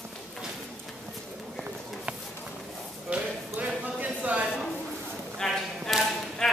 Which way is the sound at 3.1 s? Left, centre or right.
Right.